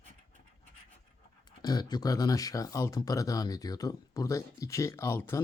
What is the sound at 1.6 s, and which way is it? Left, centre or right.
Speech, centre.